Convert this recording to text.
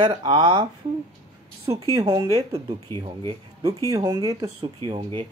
अगर आप सुखी होंगे तो दुखी होंगे, दुखी होंगे तो सुखी होंगे।